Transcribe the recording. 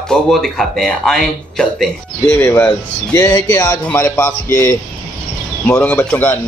आपको वो दिखाते हैं, आए चलते हैं। जी व्यूअर्स, ये है कि आज हमारे पास ये मोरों के बच्चों का।